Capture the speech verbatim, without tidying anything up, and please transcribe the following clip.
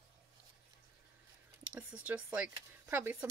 This is just like probably some